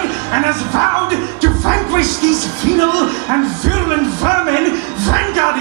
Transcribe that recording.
And has vowed to vanquish these venal and virulent vermin, Vanguard.